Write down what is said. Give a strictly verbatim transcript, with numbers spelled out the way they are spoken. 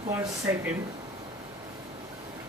Per second.